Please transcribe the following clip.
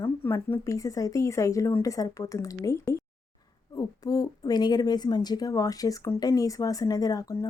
Mutton pieces అయితే ఈ సైజులో ఉంటే సరిపోతుందండి. ఉప్పు వెనిగర్ వేసి మంచిగా వాష్ చేసుకుంటే నీసు వాసన అనేది రాకుండా.